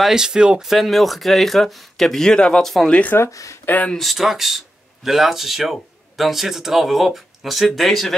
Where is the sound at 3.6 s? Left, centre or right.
Left.